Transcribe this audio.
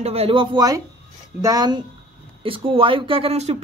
The value of y, then इसको y को क्या करेंगे, शिफ्ट।